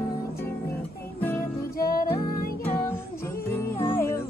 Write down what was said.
Nem tem medo de aranha, um dia eu.